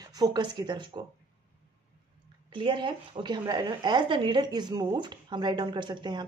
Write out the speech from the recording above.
Focus की तरफ को। क्लियर है? ओके, हम as the needle is moved, हम राइट डाउन कर सकते हैं यहाँ।